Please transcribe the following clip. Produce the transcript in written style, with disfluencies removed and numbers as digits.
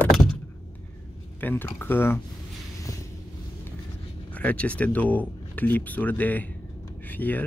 Pentru că are aceste două clipsuri de fier.